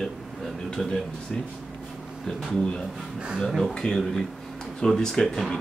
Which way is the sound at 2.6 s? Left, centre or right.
Centre.